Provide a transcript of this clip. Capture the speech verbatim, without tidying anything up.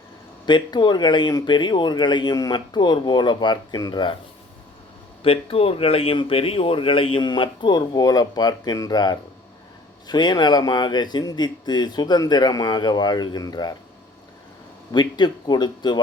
பெற்றோர்களையும் பெரியோர்களையும் மற்றோர் போல பார்க்கின்றார். பெற்றோர்களையும் பெரியோர்களையும் மற்றோர் போல பார்க்கின்றார். சுயநலமாக சிந்தித்து சுதந்திரமாக வாழுகின்றார். விட்டு கொடுத்து.